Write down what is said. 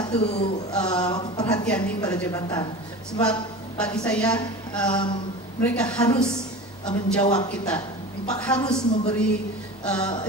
Satu perhatian ni pada jabatan. Sebab bagi saya mereka harus menjawab kita, harus memberi.